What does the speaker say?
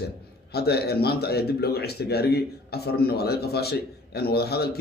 Hadda maanta ayaa dib looga ceshtay gaarigii, afar ninna waa laga qafaashay wadahadalkii.